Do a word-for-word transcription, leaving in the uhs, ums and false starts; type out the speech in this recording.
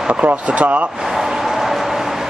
Across the top.